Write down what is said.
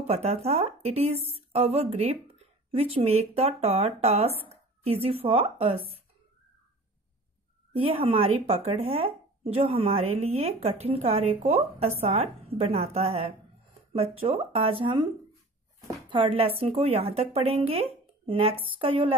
पता था, it is our grip which make the task easy for us. ये हमारी पकड़ है जो हमारे लिए कठिन कार्य को आसान बनाता है। बच्चों, आज हम थर्ड लेसन को यहाँ तक पढ़ेंगे। नेक्स्ट का जो